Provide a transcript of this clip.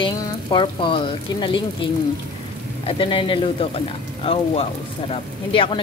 Purple, kinalingking. Ito na niluto ko na. Oh wow, sarap. Hindi ako